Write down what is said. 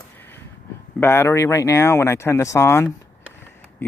Battery right now, when I turn this on, you